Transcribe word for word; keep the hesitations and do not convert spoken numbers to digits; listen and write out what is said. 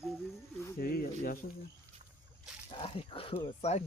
এই আসে। আরে।